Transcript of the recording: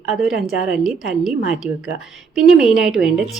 അതൊരു 5-6 അല്ലി തല്ലി മാറ്റി വെക്കുക. പിന്നെ മെയിനായിട്ട് വേണ്ട